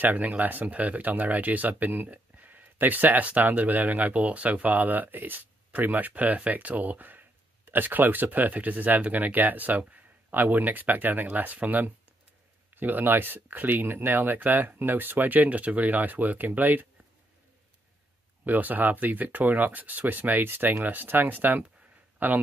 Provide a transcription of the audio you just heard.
Everything less than perfect on their edges. They've set a standard with everything I bought so far that it's pretty much perfect, or as close to perfect as it's ever going to get, so I wouldn't expect anything less from them. You've got a nice clean nail nick there, no swedging, just a really nice working blade. We also have the Victorinox Swiss made stainless tang stamp, and on